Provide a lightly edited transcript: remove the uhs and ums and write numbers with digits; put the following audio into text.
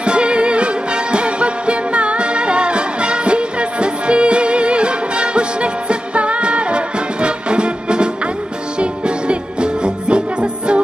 Neboť tě má rád, vítr se s tím už nechce párat. Anči vždy zítra se.